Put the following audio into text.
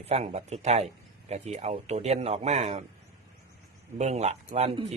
ฟังบัดสุดท้ายก็สิเอาตัวเด่นออกมา เบิ่งละวันสิ